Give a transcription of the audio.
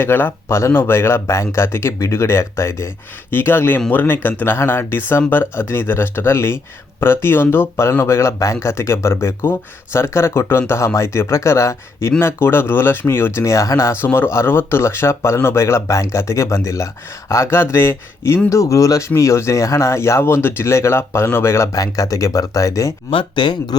ಗಳ ಫಲಾನುಭವಿಗಳ ಬ್ಯಾಂಕ್ ಖಾತೆಗೆ ಬಿಡುಗಡೆ ಆಗ್ತಾ ಇದೆ. ಈಗಾಗಲೇ ಮೂರನೇ ಕಂತಿನ ಹಣ ಡಿಸೆಂಬರ್ 15ರಷ್ಟರಲ್ಲಿ ಪ್ರತಿಯೊಂದು ಫಲಾನುಭವಿಗಳ ಬ್ಯಾಂಕ್ ಖಾತೆಗೆ ಬರಬೇಕು. ಸರ್ಕಾರ ಕೊಟ್ಟಂತಹ ಮಾಹಿತಿಯ ಪ್ರಕಾರ ಇನ್ನೂ ಕೂಡ ಗೃಹಲಕ್ಷ್ಮಿ ಯೋಜನೆಯ ಹಣ ಸುಮಾರು 60 ಲಕ್ಷ ಫಲಾನುಭವಿಗಳ ಬ್ಯಾಂಕ್ ಖಾತೆಗೆ ಬಂದಿಲ್ಲ. ಹಾಗಾದರೆ ಇಂದು ಗೃಹಲಕ್ಷ್ಮಿ ಯೋಜನೆಯ ಹಣ ಯಾವ ಒಂದು ಜಿಲ್ಲೆಗಳ ಫಲಾನುಭವಿಗಳ ಬ್ಯಾಂಕ್ ಖಾತೆಗೆ ಬರ್ತಾ ಇದೆ ಮತ್ತು?